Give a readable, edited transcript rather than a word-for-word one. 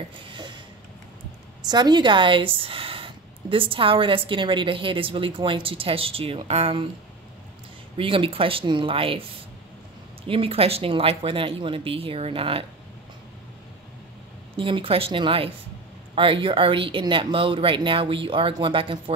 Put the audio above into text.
Some of you guys, this tower that's getting ready to hit is really going to test you. Where you're going to be questioning life. You're going to be questioning life, whether or not you want to be here or not. You're going to be questioning life. Or you're already in that mode right now where you are going back and forth.